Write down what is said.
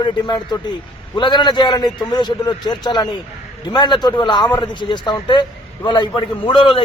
Demand తోటి కులగణన చేయాలని, 9వ షెడ్యూల్లో చేర్చాలని డిమాండ్లతోటి ఇవాళ ఆమరణ దీక్ష చేస్తా ఉంటే ఇవాళ ఇప్పటికి మూడో రోజు.